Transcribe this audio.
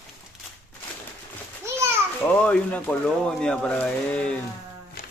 Mira. ¡Oh, una colonia para Gael!